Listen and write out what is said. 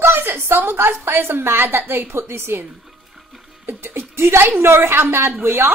Stumble Guys players are mad that they put this in. Do they know how mad we are?